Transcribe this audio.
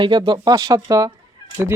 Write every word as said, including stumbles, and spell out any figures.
থেকে পাঁচ সাতটা যদি।